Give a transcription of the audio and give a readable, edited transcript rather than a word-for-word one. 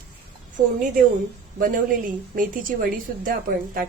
फोडणी देऊन बनवलेली मेथीची वडी सुद्धा आपण.